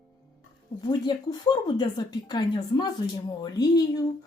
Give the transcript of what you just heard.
Будь-яку форму для запікання змазуємо олією.